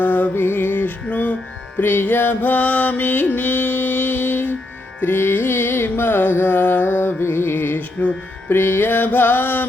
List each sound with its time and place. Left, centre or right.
0.0 s music: left
1.8 s music: left
4.9 s carnatic music: left